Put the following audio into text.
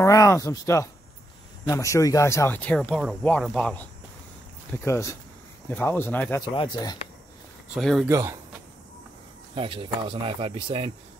Around some stuff. Now I'm gonna show you guys how I tear apart a water bottle. Because if I was a knife, that's what I'd say. So here we go. Actually, if I was a knife, I'd be saying,